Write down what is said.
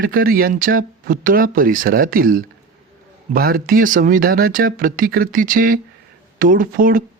आंबेडकर यांच्या पुतळा परिसरातील भारतीय संविधानाच्या प्रतिकृतीचे तोडफोड.